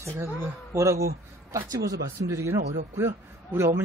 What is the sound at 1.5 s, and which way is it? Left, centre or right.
Speech, right.